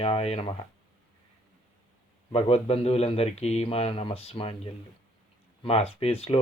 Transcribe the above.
నమః. భగవద్బంధువులందరికీ మా నమస్మాంజలు. మా స్పేస్లో.